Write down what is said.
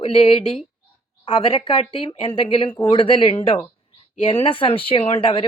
Lady അവരെക്കാട്ടിയും എന്തെങ്കിലും കൂടുതലുണ്ടോ എന്ന സംശയം കൊണ്ട് അവർ.